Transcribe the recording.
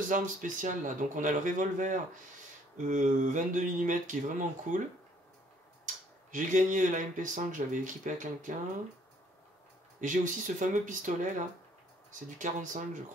Armes spéciales là. Donc on a le revolver 22 mm qui est vraiment cool. J'ai gagné la MP5 que j'avais équipé à quelqu'un. Et j'ai aussi ce fameux pistolet là. C'est du 45 je crois.